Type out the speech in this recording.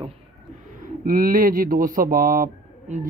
लें जी दोस्त अहबाब।